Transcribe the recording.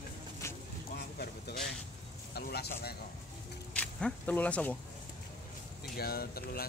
Wong aku baru betul kae. 13 kok kae kok. Hah? 13 apa? Tinggal 13.